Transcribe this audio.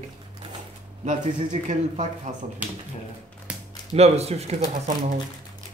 لا، TCG كل pack تحصل فيه. لا، بس شوف إيش كثر حصلنا هون.